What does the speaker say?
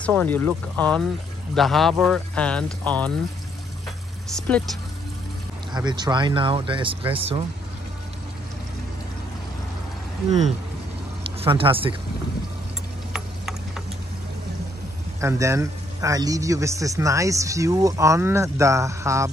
And you look on the harbor and on Split. I will try now the espresso. Fantastic. And then I leave you with this nice view on the harbor.